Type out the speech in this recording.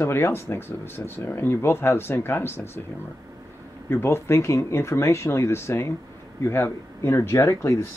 Somebody else thinks of a sense of humor, and you both have the same kind of sense of humor. You're both thinking informationally the same. You have energetically the